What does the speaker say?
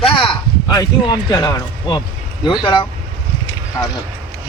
હા. અહીંથી ઓમ ચલાવવાનો, ઓમ. એવું ચલાવ. હા.